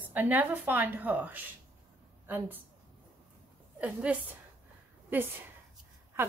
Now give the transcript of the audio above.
I never find Hush, and this had